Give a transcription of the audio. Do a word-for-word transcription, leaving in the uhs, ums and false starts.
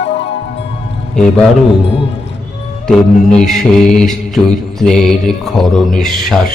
এবারও তেমনি শেষ চৈত্রের খর নিঃশ্বাস।